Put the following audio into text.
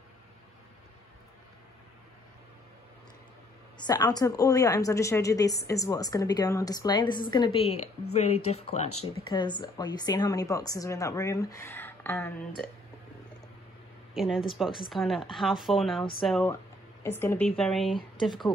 So out of all the items I just showed you, this is what's going to be going on display. This is going to be really difficult actually because, well, you've seen how many boxes are in that room, and you know, this box is kind of half full now, so it's going to be very difficult.